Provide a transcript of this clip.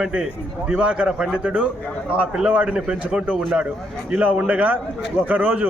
దివాకర పండితుడు ఆ పిల్లవాడిని పెంచుకుంటూ ఉన్నాడు. ఇలా ఉండగా ఒకరోజు.